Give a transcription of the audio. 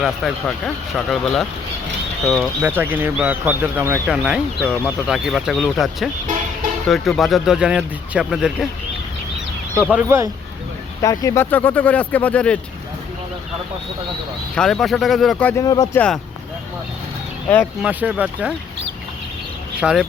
রাস্তায় ফাঁকা সকালবেলা, তো বেচা কিনি বা খদ্দের তেমন একটা নাই। তো মাত্র টাকি বাচ্চাগুলো উঠাচ্ছে। তো একটু বাজার দর জানিয়ে দিচ্ছি আপনাদেরকে। তো ফারুক ভাই, টার্কির বাচ্চা কত করে আজকে বাজার রেট? 550 টাকা জোড়া। কয়দিনের বাচ্চা? এক মাসের বাচ্চা, সাড়ে।